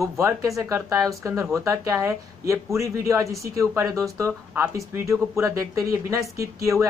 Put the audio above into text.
वो वर्क कैसे करता है, उसके अंदर होता क्या है, ये पूरी वीडियो आज इसी के ऊपर है दोस्तों। आप इस वीडियो को पूरा देखते रहिए बिना स्किप किए हुए।